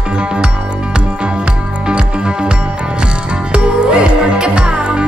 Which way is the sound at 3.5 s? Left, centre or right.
Right.